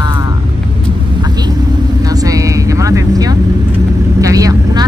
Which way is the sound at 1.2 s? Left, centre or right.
Centre.